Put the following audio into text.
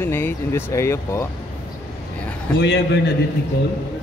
In this area po. Ayan. Kuya Bernadette Nicole.